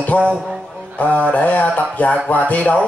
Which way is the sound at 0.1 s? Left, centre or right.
Left.